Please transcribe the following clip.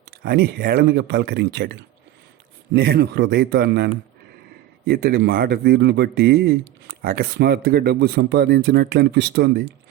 అని హేళనగా పలకరించాడు. నేను హృదయతో అన్నాను, ఇతడి మాట తీరును బట్టి అకస్మాత్తుగా డబ్బు సంపాదించినట్లు అనిపిస్తోంది.